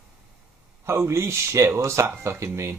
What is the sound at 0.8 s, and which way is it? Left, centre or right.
Speech, right.